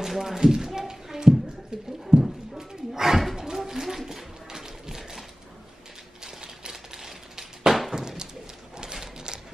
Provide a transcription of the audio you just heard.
Yep.